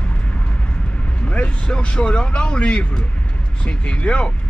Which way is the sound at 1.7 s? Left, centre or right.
Left.